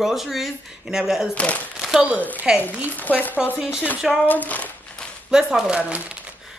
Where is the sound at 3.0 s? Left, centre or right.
Left.